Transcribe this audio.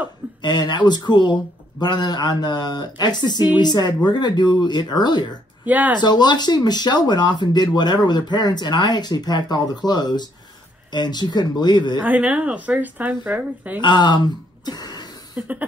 And that was cool. But on the ecstasy, we said we're going to do it earlier. Yeah. So, well, actually, Michelle went off and did whatever with her parents, and I actually packed all the clothes, and she couldn't believe it. I know. First time for everything.